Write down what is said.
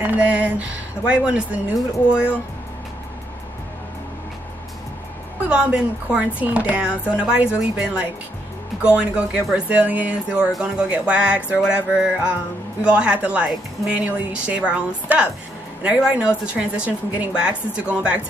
And then the white one is the nude oil. We've all been quarantined down, so nobody's really been like going to go get Brazilians or going to go get wax or whatever. We've all had to like manually shave our own stuff. And everybody knows the transition from getting waxes to going back to